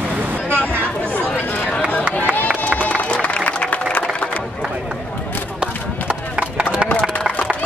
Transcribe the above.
They have for so many years.